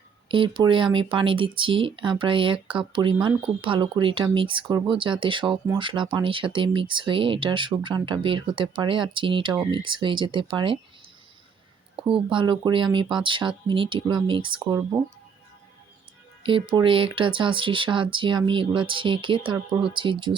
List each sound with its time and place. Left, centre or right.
0.3 s speech: right
11.9 s speech: right
16.4 s speech: right